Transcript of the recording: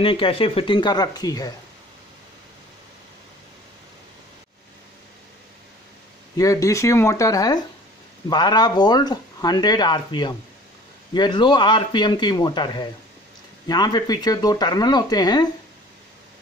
मैंने कैसे फिटिंग कर रखी है। ये डीसी मोटर है, 12 वोल्ट 100 RPM। ये लो RPM की मोटर है। यहाँ पे पीछे दो टर्मिनल होते हैं।